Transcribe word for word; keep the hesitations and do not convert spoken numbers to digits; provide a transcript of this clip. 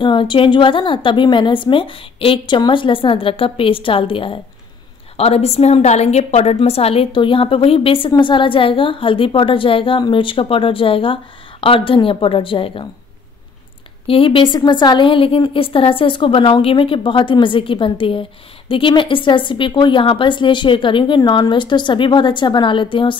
Change हुआ था ना, तभी मैंने इसमें एक चम्मच लहसुन अदरक का पेस्ट डाल दिया है। और अब इसमें हम डालेंगे पाउडर मसाले। तो यहाँ पे वही बेसिक मसाला जाएगा, हल्दी पाउडर जाएगा, मिर्च का पाउडर जाएगा और धनिया पाउडर जाएगा। यही बेसिक मसाले हैं, लेकिन इस तरह से इसको बनाऊंगी मैं कि बहुत ही मज़े की बनती है। देखिए मैं इस रेसिपी को यहाँ पर इसलिए शेयर कर रही हूँ कि नॉन वेज तो सभी बहुत अच्छा बना लेते हैं और।